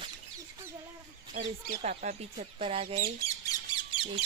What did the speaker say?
और इसके पापा भी छत पर आ गए। ये।